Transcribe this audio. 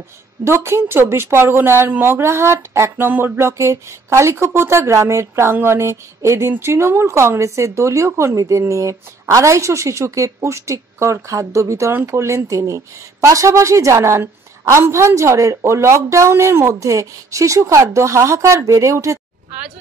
দক্ষিণ 24 পরগনার মগরাহাট 1 নম্বর ব্লকের কালিকাপোতা গ্রামের প্রাঙ্গণে এদিন তৃণমূল কংগ্রেসের দলীয় কর্মীদের নিয়ে 250 শিশুকে পুষ্টিকর খাদ্য বিতরণ করলেন তিনি। পাশাপাশি জানান, আমফান ঝড়ের ও লকডাউনের মধ্যে শিশু খাদ্য হাহাকার বেড়ে উঠে। আজ।